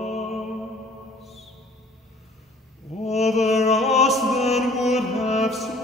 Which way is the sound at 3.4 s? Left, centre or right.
Left.